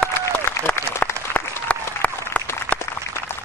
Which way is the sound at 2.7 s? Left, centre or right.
Right.